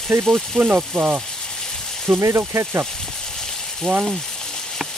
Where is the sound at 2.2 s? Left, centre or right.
Right.